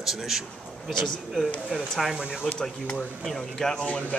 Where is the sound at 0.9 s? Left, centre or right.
Centre.